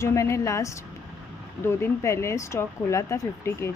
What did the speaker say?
जो मैंने लास्ट 2 दिन पहले स्टॉक खोला था 50 kg।